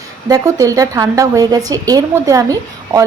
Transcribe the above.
দেখো তেলটা ঠান্ডা হয়ে গেছে, এর মধ্যে আমি